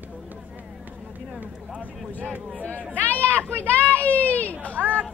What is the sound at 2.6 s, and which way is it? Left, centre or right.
Speech, left.